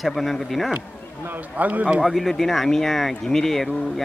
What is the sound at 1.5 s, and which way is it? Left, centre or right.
Speech, right.